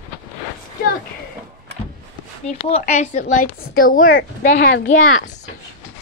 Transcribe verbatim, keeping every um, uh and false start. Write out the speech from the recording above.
Stuck. The fluorescent lights still work. They have gas.